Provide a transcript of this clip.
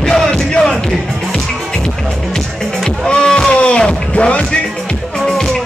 Più avanti, più avanti. Oh, più avanti. Oh.